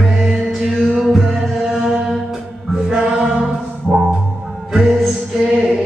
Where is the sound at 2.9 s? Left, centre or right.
Centre.